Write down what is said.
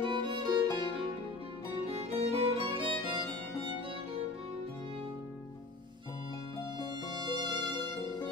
(no speech)